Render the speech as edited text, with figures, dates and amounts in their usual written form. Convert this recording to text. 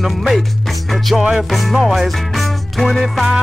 To make a joyful noise. 25.